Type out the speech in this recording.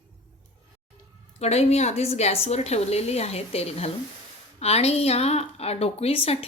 कढई मी आधीच गॅसवर ठेवलेली आहे तेल घालून आणि या ढोकळीसाठी.